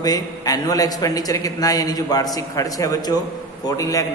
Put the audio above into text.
पे annual expenditure कितना है, यानी जो वार्षिक खर्च है बच्चों 14 लाख।